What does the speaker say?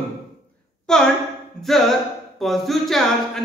पण जर positive charge आणि